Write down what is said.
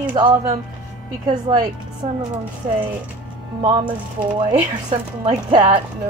Use all of them because, like, some of them say mama's boy or something like that. No.